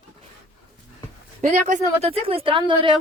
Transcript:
Він якось на мотоциклі странно реагує.